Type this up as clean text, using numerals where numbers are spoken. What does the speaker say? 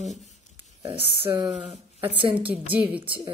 С оценки 9.